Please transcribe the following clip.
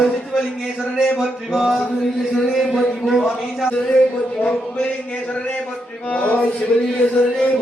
சிவலிங்கேஸ்வரரே போற்றிவோம். சிவலிங்கேஸ்வரரே போற்றிவோம். ஓம் ஈசா போற்றிவோம். கும்பலிங்கேஸ்வரரே போற்றிவோம். ஓம் சிவலிங்கேஸ்வரரே.